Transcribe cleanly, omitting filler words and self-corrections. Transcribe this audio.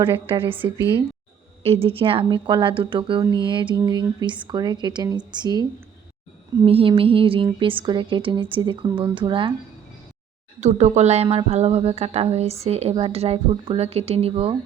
একটা রেসিপি। এদিকে আমি কলা দুটোকেও নিয়ে ring ring piece করে কেটে নিচ্ছি, মিহি মিহি রিং পিস করে কেটে নিচ্ছি। দেখুন বন্ধুরা, দুটো কলাই আমার ভালোভাবে কাটা হয়েছে। এবার ড্রাই ফ্রুটগুলো কেটে নিব।